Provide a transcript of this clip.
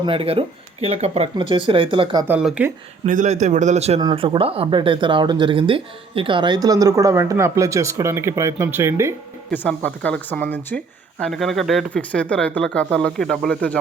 నాయుడు గారు కీలక ప్రకటన చేసి రైతుల ఖాతాల్లోకి నిధులైతే విడుదల చేయనున్నట్లు కూడా అప్డేట్ అయితే రావడం జరిగింది. ఇక రైతులందరూ కూడా వెంటనే అప్లై చేసుకోవడానికి ప్రయత్నం చేయండి. కిసాన్ పథకాలకు సంబంధించి ఆయన కనుక డేట్ ఫిక్స్ అయితే రైతుల ఖాతాల్లోకి డబ్బులు అయితే జమ.